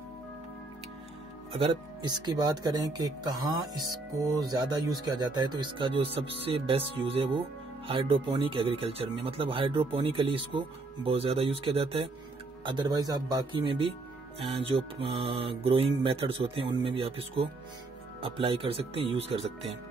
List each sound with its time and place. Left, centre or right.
1.5 s speech: centre
4.1 s speech: centre
7.9 s mantra: centre
12.6 s speech: centre
14.4 s mantra: centre